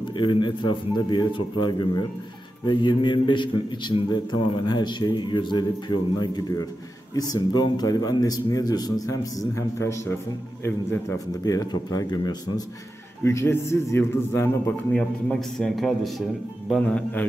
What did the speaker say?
Evin etrafında bir yere toprağa gömüyor ve 20-25 gün içinde tamamen her şey düzelip yoluna giriyor. İsim, doğum tarihi ve anne ismini yazıyorsunuz. Hem sizin hem karşı tarafın evinizin etrafında bir yere toprağa gömüyorsunuz. Ücretsiz yıldızname bakımı yaptırmak isteyen kardeşlerim bana.